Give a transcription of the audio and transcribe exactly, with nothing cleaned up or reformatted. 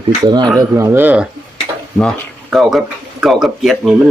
พิจารณาได้อพี่น้องเด้อ เนาะ เก้ากับเก้ากับเจ็ดนี่มัน